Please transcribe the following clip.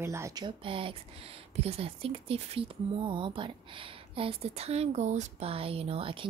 Larger bags because I think they fit more, but as the time goes by, you know, I can